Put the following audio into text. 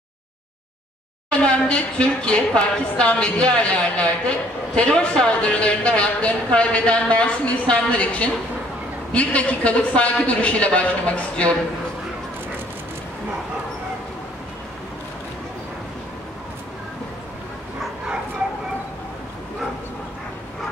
Dönemde Türkiye, Pakistan ve diğer yerlerde terör saldırılarında hayatlarını kaybeden masum insanlar için bir dakikalık saygı duruşuyla başlamak istiyorum.